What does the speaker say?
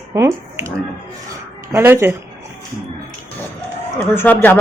ভালো হয়েছে। এখন সব জামা।